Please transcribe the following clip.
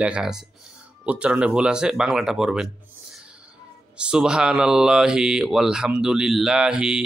লেখা আছে, উচ্চারণে ভুল আছে, বাংলাটা পড়বেন। সুবহানাল্লাহি ওয়ালহামদুলিল্লাহি।